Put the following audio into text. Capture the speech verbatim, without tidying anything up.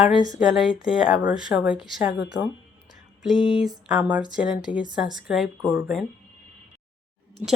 আর S গ্যালারিতে আবারও সবাইকে স্বাগতম। প্লিজ আমার চ্যানেলটিকে সাবস্ক্রাইব করবেন।